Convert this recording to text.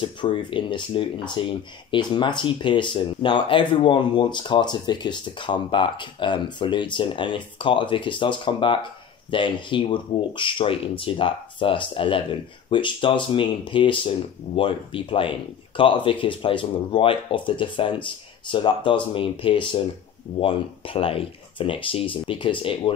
To prove in this Luton team is Matty Pearson. Now, everyone wants Carter Vickers to come back for Luton, and if Carter Vickers does come back, then he would walk straight into that first 11, which does mean Pearson won't be playing. Carter Vickers plays on the right of the defence, so that does mean Pearson won't play for next season because it will